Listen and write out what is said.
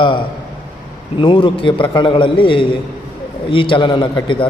100 ಪ್ರಕರಣಗಳಲ್ಲಿ ಈ ಚಲನನ್ನು ಕಟ್ಟಿದ್ದಾರೆ.